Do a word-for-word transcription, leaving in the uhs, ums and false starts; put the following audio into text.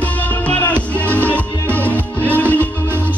Yo para siempre quiero el brillito de tus